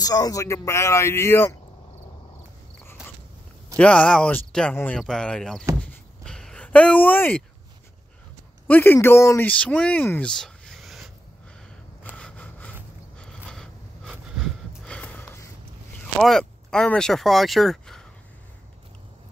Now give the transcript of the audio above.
Sounds like a bad idea. Yeah, that was definitely a bad idea. Hey, wait! We can go on these swings! Alright, Mr. Frogster.